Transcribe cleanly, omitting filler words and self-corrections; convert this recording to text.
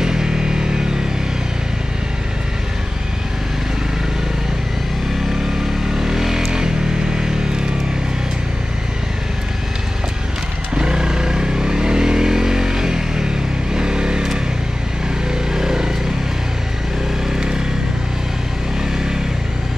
(no speech)